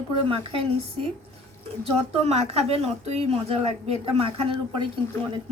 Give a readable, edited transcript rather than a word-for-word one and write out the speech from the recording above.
করে মাখায় নিচ্ছি। যত মাখাবেন অতই মজা লাগবে। এটা মাখানোর উপরে কিন্তু অনেক।